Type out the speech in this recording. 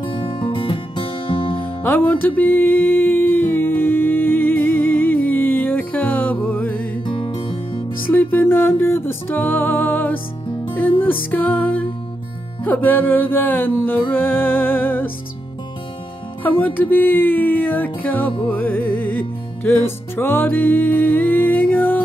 I want to be a cowboy, sleeping under the stars in the sky, better than the rest. I want to be a cowboy, just trotting.